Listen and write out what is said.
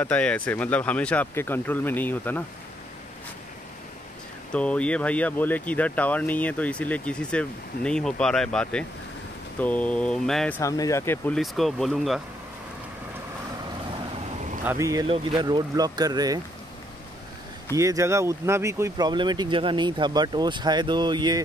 जाता है ऐसे, मतलब हमेशा आपके कंट्रोल में नहीं होता ना। तो ये भैया बोले कि इधर टावर नहीं है तो इसीलिए किसी से नहीं हो पा रहा है बातें। तो मैं सामने जाके पुलिस को बोलूँगा। अभी ये लोग इधर रोड ब्लॉक कर रहे हैं। ये जगह उतना भी कोई प्रॉब्लमेटिक जगह नहीं था, बट वो शायद वो ये।